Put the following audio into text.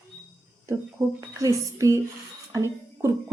तर खूप क्रिस्पी आणि कुरकुरीत.